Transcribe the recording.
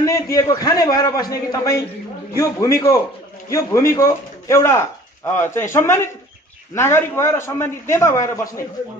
दिएको खाने भएर बस्ने कि तपाईँ यो भूमिको एउटा चाहिँ सम्मानित नागरिक भएर, सम्मानित नेता भएर बस्ने?